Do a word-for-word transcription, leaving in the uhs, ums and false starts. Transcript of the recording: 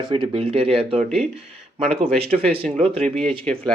Feet built area తోటి మనకు west ఫేసింగ్లో three BHK flat.